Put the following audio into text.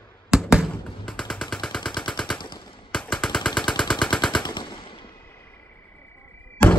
(no speech)